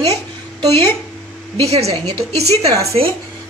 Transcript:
तो ये बिखर जाएंगे। तो इसी तरह से।